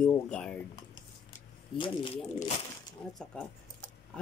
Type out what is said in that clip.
Yogurt. Yummy, yummy. At saka,